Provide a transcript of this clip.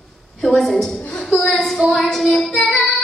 Who wasn't less fortunate than I.